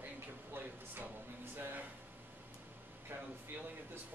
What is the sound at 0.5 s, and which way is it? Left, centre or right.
Speech, right.